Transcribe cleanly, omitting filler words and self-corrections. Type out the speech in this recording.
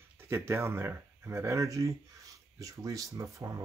to get down there. And that energy is released in the form of